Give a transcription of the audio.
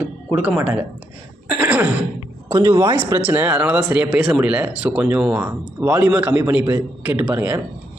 கொடுக்க மாட்டாங்க. கொஞ்சம் வாய்ஸ் பிரச்சனை, அதனால தான் சரியாக பேச முடியல. ஸோ கொஞ்சம் வால்யூமை கம்மி பண்ணி கேட்டு பாருங்கள்.